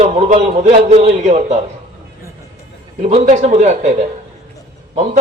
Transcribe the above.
ಮುಳುಬಾಗಿಲು ಮದುವೆ ಆಗದಿರೋ ಇಲ್ಲಿಗೆ ಬರ್ತಾರೆ. ಇಲ್ಲಿ ಬಂದ ತಕ್ಷಣ ಮದುವೆ ಆಗ್ತಾ ಇದೆ. ಮಮತಾ.